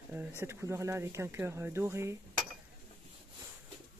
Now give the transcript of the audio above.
Cette couleur-là avec un cœur doré.